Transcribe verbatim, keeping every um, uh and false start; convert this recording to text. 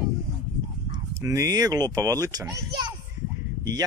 Nije glupav, odličan je.